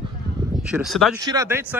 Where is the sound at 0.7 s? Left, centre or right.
Centre.